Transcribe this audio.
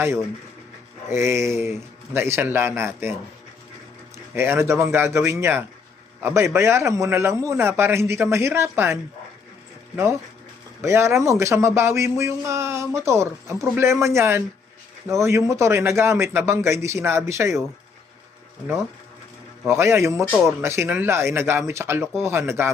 Yun, eh, naisanla natin. Eh, ano daw ang gagawin niya? Abay, bayaran mo na lang muna para hindi ka mahirapan. No? Bayaran mo hanggang sa mabawi mo yung motor. Ang problema niyan, no, yung motor ay nagamit, nabangga, hindi sinabi sa'yo. No? O kaya yung motor na sinanla ay nagamit sa kalokohan, nagamit.